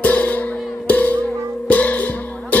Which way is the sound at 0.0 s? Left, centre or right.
Left.